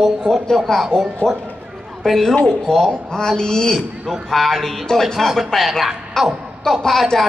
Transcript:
องคตเจ้าค่ะองคต เป็นลูกของพาลี ลูกพาลี เจ้าค่ะ ทำไมชื่อมันแปลกล่ะ เอ้าก็พระอาจารย์